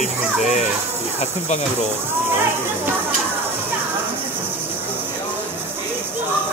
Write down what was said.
재밌는데 같은 방향으로.